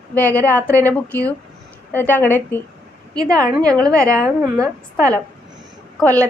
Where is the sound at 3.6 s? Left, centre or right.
Centre.